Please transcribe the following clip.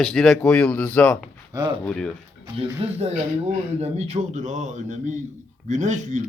Direkt o yıldıza vuruyor. Yıldız da yani o önemi çoktur ha. Önemi güneş yıldız.